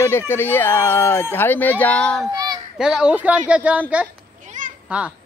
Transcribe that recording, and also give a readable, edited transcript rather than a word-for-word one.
देखते रहिए। हरी में जान। उसका नाम क्या, क्या नाम क्या? हाँ।